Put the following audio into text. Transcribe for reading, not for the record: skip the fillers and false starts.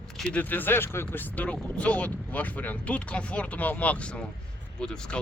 Чи ДТЗ-шку якусь дорогу. Це от ваш варіант. Тут комфорту максимум буде в.